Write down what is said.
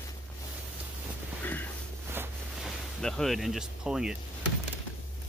The hood and just pulling it.